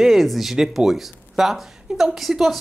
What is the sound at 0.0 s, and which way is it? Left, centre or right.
Speech, centre.